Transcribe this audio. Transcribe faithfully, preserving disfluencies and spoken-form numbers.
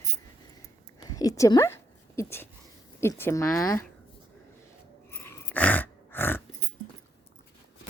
ఇచ్చమ్మా, ఇచ్చి ఇచ్చమ్మా.